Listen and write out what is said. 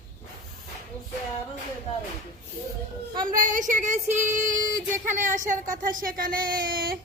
আমরা এসে গেছি যেখানে আসার কথা সেখানে।